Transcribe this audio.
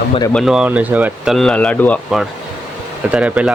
અમારે બનવાના છે હવે તલના લાડવા, પણ અત્યારે પહેલાં.